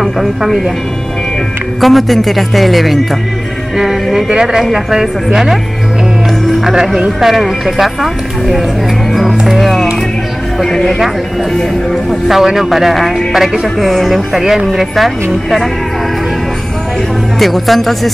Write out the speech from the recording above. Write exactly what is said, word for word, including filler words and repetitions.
Con mi familia. ¿Cómo te enteraste del evento? Me enteré a través de las redes sociales, eh, a través de Instagram en este caso, eh, Museo Fototeca. Está bueno para, para aquellos que les gustaría ingresar en Instagram. ¿Te gustó entonces?